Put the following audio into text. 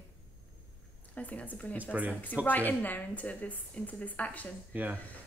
I think that's a brilliant first line, because you're right in there into this action. Yeah.